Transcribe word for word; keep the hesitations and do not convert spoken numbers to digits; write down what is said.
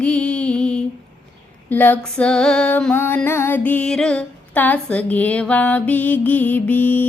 लक्ष्मण धीर तास घेवा बिगी बी.